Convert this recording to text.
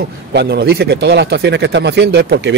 Cuando nos dice que todas las actuaciones que estamos haciendo es porque